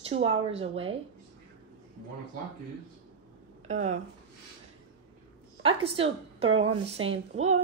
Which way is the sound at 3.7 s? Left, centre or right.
Right.